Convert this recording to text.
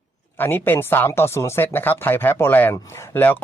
อันนี้เป็น 3-0 เซตนะครับ ไทยแพ้โปแลนด์แล้ว